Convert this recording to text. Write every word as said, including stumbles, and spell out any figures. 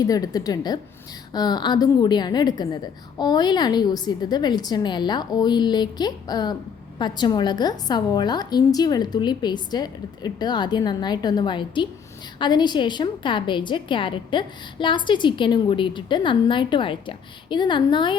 ചെയ്തെടുത്തിട്ടുണ്ട്. അതും കൂടിയാണ് എടുക്കുന്നത്. ഓയിലാണ് യൂസ് ചെയ്തത്, വെളിച്ചെണ്ണയല്ല. ഓയിലിലേക്ക് പച്ചമുളക്, സവോള, ഇഞ്ചി വെളുത്തുള്ളി പേസ്റ്റ് ഇട്ട് ആദ്യം നന്നായിട്ടൊന്ന് വഴറ്റി, അതിനുശേഷം cabbage, carrot, last ചിക്കനും കൂടി ഇട്ടിട്ട് നന്നായിട്ട് വഴറ്റാം. ഇത് നന്നായി.